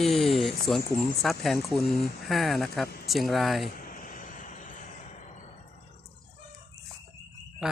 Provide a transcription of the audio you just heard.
ที่สวนขุมทรัพย์แทนคุณ 5 นะครับ เชียงราย